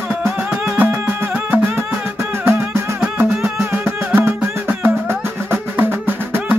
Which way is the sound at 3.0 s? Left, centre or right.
Centre.